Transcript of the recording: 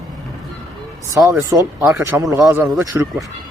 Sağ ve sol arka çamurluk ağızlarında da çürük var.